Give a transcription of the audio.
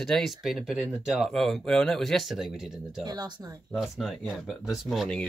Today's been a bit in the dark. Oh, well, no, it was yesterday we did in the dark. Yeah, last night. Last night, yeah. But this morning you